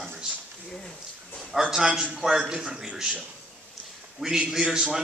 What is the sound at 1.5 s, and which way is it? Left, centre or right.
A man's voice, centre.